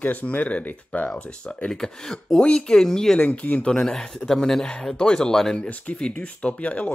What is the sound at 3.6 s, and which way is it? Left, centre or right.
Speech, centre.